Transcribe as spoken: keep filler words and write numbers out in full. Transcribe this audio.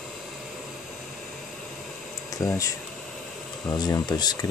Тач. Разъем тачскрин.